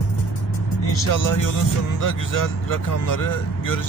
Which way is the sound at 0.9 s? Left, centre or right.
Left.